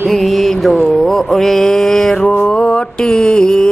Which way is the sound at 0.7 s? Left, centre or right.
Left.